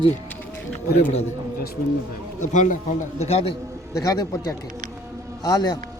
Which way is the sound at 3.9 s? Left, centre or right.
Left.